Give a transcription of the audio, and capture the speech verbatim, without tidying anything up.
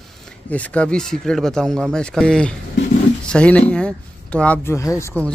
इसका भी सीक्रेट बताऊंगा मैं, इसका सही नहीं है तो आप जो है इसको मुझे।